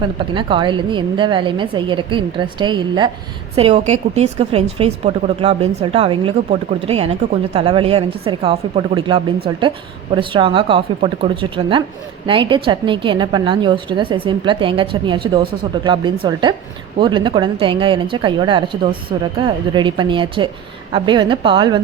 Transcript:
வந்து பார்த்திங்கன்னா காலையிலேருந்து எந்த வேலையுமே செய்யறதுக்கு இன்ட்ரெஸ்ட்டே இல்லை. சரி ஓகே, குட்டீஸ்க்கு ஃப்ரெஞ்ச் ஃப்ரைஸ் போட்டு கொடுக்கலாம் அப்படின்னு சொல்லிட்டு அவங்களுக்கு போட்டு கொடுத்துட்டு எனக்கு கொஞ்சம் தலைவலியாக இருந்துச்சு. சரி காஃபி போட்டு குடிக்கலாம் அப்படின்னு சொல்லிட்டு ஒரு ஸ்ட்ராங்காக காஃபி போட்டு குடிச்சிட்டு இருந்தேன். நைட்டு சட்னிக்கு என்ன பண்ணலாம்னு யோசிச்சுட்டு இருந்தேன். சரி சிம்பிளாக தேங்காய் சட்னி அரைச்சி தோசை சுட்டுக்கலாம் அப்படின்னு சொல்லிட்டு ஊர்லேருந்து கொண்டு வந்து தேங்காய் இணைச்சி கையோட அரைச்சி தோசை சுடுறக்கு இது ரெடி பண்ணியாச்சு. அப்படியே வந்து பால் வந்து.